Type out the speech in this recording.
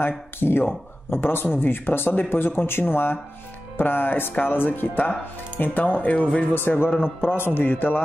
Aqui, ó, no próximo vídeo, para só depois eu continuar para escalas aqui, tá? Então eu vejo você agora no próximo vídeo. Até lá.